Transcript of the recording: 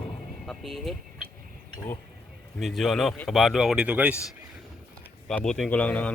Papihit. Oh, medyo ano, kabado ako dito, guys. Pabutin ko lang ng ano.